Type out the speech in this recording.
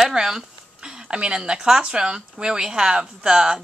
Bedroom, I mean in the classroom where we have the